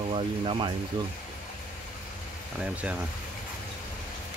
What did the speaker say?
Qua viên đá mài kim cương, anh em xem nè.